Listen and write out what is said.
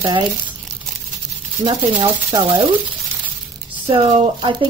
Bags. Nothing else fell out. So I think